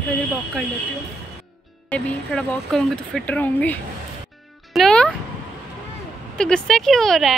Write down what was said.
थोड़ी देर वॉक कर लेती हूँ। मैं भी थोड़ा वॉक करूँगी तो फिट रहूँगी। नो तो गुस्सा क्यों हो रहा है?